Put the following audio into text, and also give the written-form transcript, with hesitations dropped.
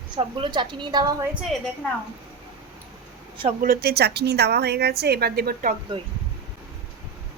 সবগুলো চাটনি দেওয়া হয়েছে, দেখ নাও, সবগুলোতে চাটনি দেওয়া হয়ে গেছে। এবার দেবো টক দই।